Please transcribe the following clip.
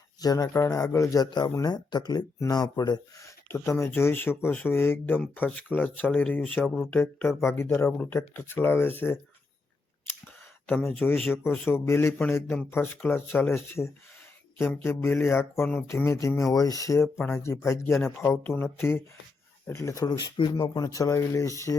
જેના કારણે આગળ જતાં આપણને તકલીફ ન પડે. તો તમે જોઈ શકો છો, એકદમ ફર્સ્ટ ક્લાસ ચાલી રહ્યું છે આપણું ટ્રેક્ટર. ભાગીદાર આપણું ટ્રેક્ટર ચલાવે છે. તમે જોઈ શકો છો, બેલી પણ એકદમ ફર્સ્ટ ક્લાસ ચાલે છે, કેમ કે બેલી હાંકવાનું ધીમે ધીમે હોય છે, પણ હજી ભાગ્યાને ફાવતું નથી એટલે થોડુંક સ્પીડમાં પણ ચલાવી લે છે.